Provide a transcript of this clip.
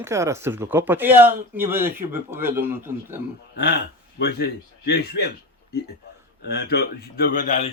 A raz chcesz go kopać. Ja nie będę się wypowiadał na ten temat. A, bo jesteś, ja już wiem. To dogadali.